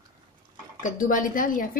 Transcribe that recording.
कद्दू वाली दाल या फिर।